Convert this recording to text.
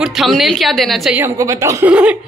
और थंबनेल क्या देना चाहिए हमको बताओ।